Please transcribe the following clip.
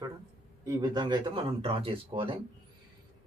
చూడండి, ఈ విధంగా అయితే మనం డ్రా చేసుకోవాలి.